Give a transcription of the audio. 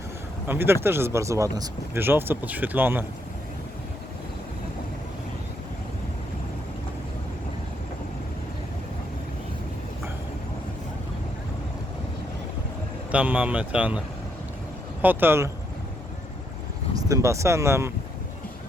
A widok też jest bardzo ładny. Wieżowce podświetlone. Tam mamy ten hotel z tym basenem.